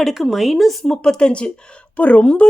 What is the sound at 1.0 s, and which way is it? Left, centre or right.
Speech, left.